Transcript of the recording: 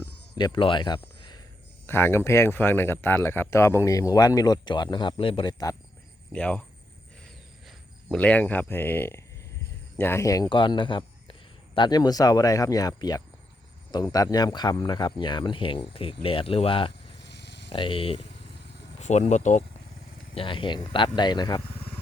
เรียบร้อยครับ ข้างกำแพงฝั่งนั้นก็ตัดแล้วครับ แต่ว่าบางนี้เมื่อวานมีรถจอดนะครับ เลยบ่ได้ตัด เดี๋ยว มื้อแลงครับ ให้ หญ้าแห้งก่อนนะครับ ตัดยามมื้อเช้าบ่ได้ครับหญ้าเปียก ต้องตัดยามค่ำนะครับหญ้ามันแห้งถูกแดดหรือว่า ไอ้ ฝนบ่ตก หญ้าแห้งตัดได้นะครับ